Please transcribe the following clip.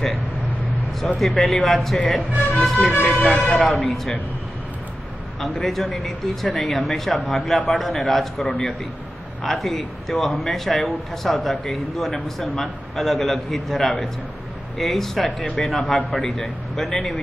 છે. સૌથી પહેલી વાત છે એ મુસ્લિમ લીગના ઠરાવની છે. અંગ્રેજોની નીતિ છે ને એ હંમેશા ભાગલા પાડો અને રાજ કરોની હતી. આથી તેઓ હંમેશા એવું ઠસાવતા કે હિન્દુ અને મુસલમાન અલગ અલગ હિત ધરાવે છે. એ ઈચ્છતા કે બેના ભાગ પડી જાય. બંનેની.